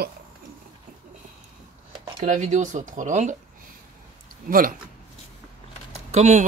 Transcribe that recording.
Que la vidéo soit trop longue. Voilà. Comme on